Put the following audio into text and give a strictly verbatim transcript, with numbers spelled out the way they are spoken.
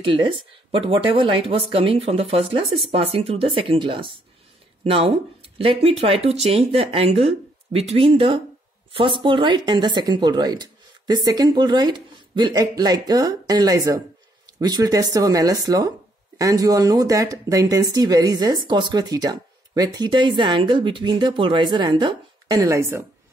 Less, but whatever light was coming from the first glass is passing through the second glass. Now, let me try to change the angle between the first Polaroid and the second Polaroid. This second Polaroid will act like an analyzer, which will test our Malus law. And you all know that the intensity varies as cos square theta, where theta is the angle between the polarizer and the analyzer.